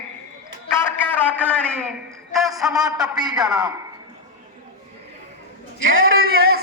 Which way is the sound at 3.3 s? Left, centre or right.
Centre.